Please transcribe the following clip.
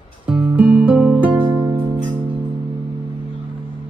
(no speech)